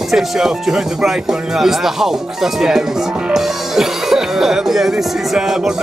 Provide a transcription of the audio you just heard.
T-shirt off during the break or anything like that. He's the Hulk, that's what it is. Yeah, this is Modern.